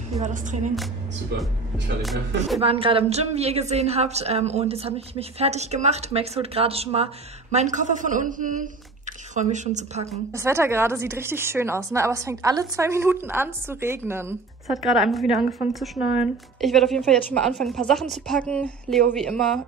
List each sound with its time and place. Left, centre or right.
0.1 s a woman's voice: right
2.0 s speech: centre
2.6 s a woman's voice: centre
10.3 s a woman's voice: centre